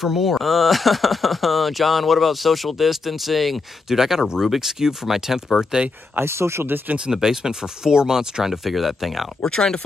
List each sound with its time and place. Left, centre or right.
0.0 s speech: centre
6.1 s speech: right
7.1 s speech: centre
8.6 s speech: centre
9.4 s speech: centre